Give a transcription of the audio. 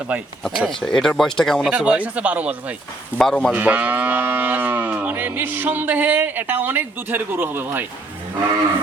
ভাই। আচ্ছা আচ্ছা, এটার বয়সটা কেমন আছে ভাই? এটার বয়স আছে 12 মাস ভাই। 12 মাস বয়স। মানে নিঃসন্দেহে এটা অনেক দুধের গরু হবে ভাই।